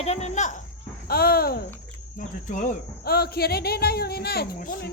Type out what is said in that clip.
Rau nws noj. Khiav deb deb no yog li na, tsis pub nws.